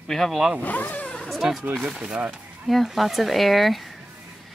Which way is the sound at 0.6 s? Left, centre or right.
Left.